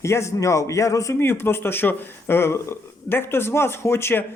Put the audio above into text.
Я зняв. Я розумію просто, що дехто з вас хоче.